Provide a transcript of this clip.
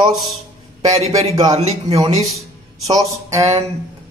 Sauce, peri peri garlic mayonnaise sauce and.